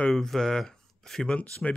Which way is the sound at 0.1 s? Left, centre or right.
Centre.